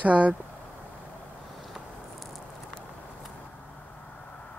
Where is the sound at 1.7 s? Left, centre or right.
Centre.